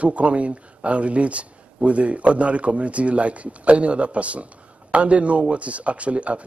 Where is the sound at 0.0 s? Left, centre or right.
Right.